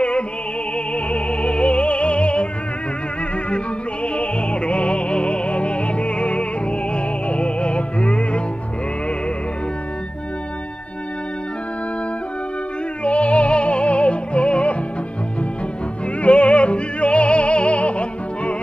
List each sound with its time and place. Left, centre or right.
0.9 s music: left
3.4 s music: left
13.0 s music: left
16.2 s music: left